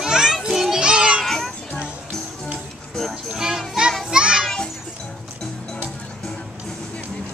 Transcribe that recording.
In the air. Put your hands up.